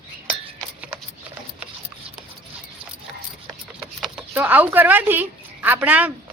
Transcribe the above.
તો આવું કરવાથી આપણા